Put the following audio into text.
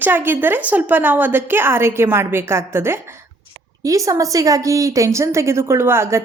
ಹೆಚ್ಚಾಗಿದ್ದರೆ ಸ್ವಲ್ಪ ನಾವು ಅದಕ್ಕೆ ಆರೈಕೆ ಮಾಡಬೇಕಾಗ್ತದೆ. ಈ ಸಮಸ್ಯೆಗಾಗಿ ಟೆನ್ಷನ್ ತೆಗೆದುಕೊಳ್ಳುವ ಅಗತ್ಯ.